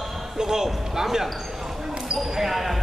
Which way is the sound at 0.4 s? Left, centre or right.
Centre.